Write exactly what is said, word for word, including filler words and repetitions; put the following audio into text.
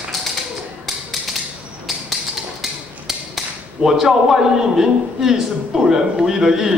我叫万义明，义是不仁不义的义。